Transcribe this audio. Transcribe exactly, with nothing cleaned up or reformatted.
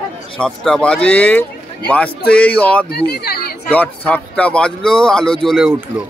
সাতটা বাজে, বাজতেই অদ্ভুত, ডট সাতটা বাজলো, আলো জ্বলে উঠলো।